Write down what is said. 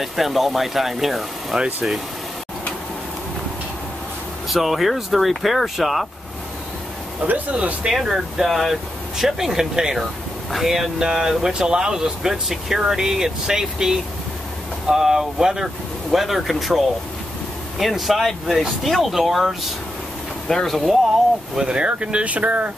I spend all my time here. I see. So here's the repair shop. Well, this is a standard shipping container, and which allows us good security and safety, weather control. Inside the steel doors, there's a wall with an air conditioner.